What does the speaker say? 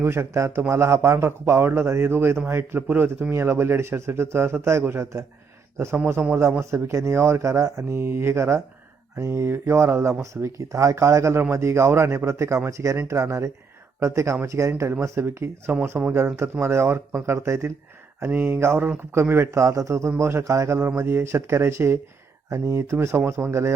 घेऊ शकता. तर मला हा पांढरा खूप आवडला होता आणि हे दोघं एकदम हाईटला पुरे होते. तुम्ही याला बैलगाडी शर्यतीसाठी असं तयार करू शकता. तर समोर समोर जा मस्तपैकी आणि व्यवहार करा आणि हे करा आणि व्यवहाराला जा मस्तपैकी. तर हा काळ्या कलरमध्ये गावरान आहे. प्रत्येक कामाची गॅरंटी राहणार आहे. प्रत्येक कामाची गॅरंटी राहील मस्तपैकी. समोर समोर गेल्यानंतर तुम्हाला व्यवहार पण करता येतील आणि गावरान खूप कमी भेटतात आता. तर तुम्ही बघू शकता, काळ्या कलरमध्ये आहे, शेतकऱ्याचे आहे आणि तुम्ही समोर समोर गेला.